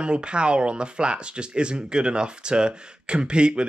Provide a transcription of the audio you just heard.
General power on the flats just isn't good enough to compete with